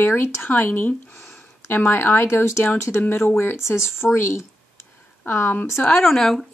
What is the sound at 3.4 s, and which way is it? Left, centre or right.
Speech, left.